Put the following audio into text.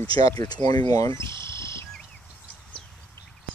Chapter 21.